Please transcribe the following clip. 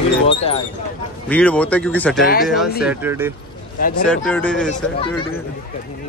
बहुत है आज, भीड़ बहुत है क्योंकि सैटरडे है, Saturday Saturday Saturday.